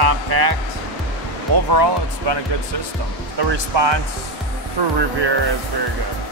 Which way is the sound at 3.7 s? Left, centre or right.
Right.